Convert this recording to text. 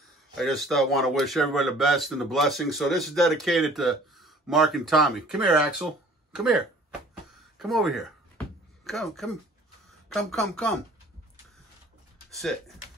I just want to wish everybody the best and the blessing. So this is dedicated to Mark and Tommy. Come here, Axel. Come here. Come over here. Come, come, come, come, come. Sit.